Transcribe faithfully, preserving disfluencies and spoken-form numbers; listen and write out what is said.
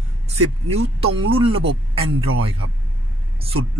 สิบ นิ้วตรงรุ่นระบบ Android ครับ สุด